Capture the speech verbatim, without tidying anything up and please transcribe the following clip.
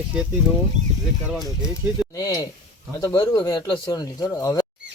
ખેતીનું જે કરવાનું છે એ ખેતી. ને હવે તો બરોબર, મેં એટલો સોન લીધો ને હવે.